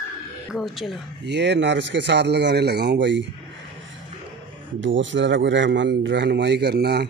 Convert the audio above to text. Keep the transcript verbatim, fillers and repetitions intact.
गो चलो। ये नर्स के साथ लगाने लगा हूँ भाई। दोस्त ज़रा कोई रहमान रहनुमाई करना।